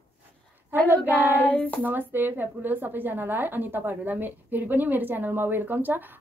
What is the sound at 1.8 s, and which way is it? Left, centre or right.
Speech, right.